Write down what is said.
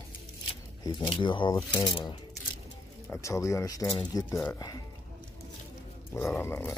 He's going to be a Hall of Famer. I totally understand and get that. But I don't know, man.